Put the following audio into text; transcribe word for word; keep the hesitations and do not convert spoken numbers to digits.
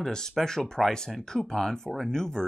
A special price and coupon for a new version.